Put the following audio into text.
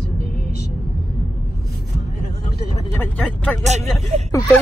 Destination.